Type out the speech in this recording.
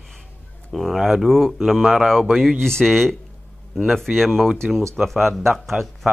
Aadu lamma raaw, ba ñu gisee nafiya mawtil Mustafa, dàq ak.